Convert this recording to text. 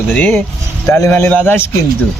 তালি মালি বাজাস কিন্তু।